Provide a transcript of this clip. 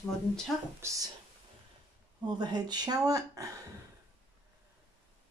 Modern taps, overhead shower.